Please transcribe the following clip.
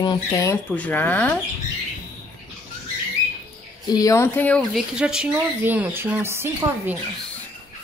Um tempo já. E ontem eu vi que já tinha ovinho, tinha uns 5 ovinhos.